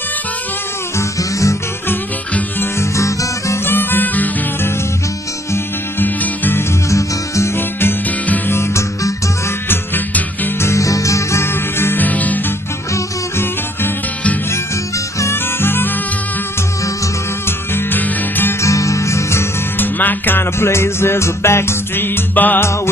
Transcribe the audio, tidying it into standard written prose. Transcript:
My kind of place is a backstreet bar.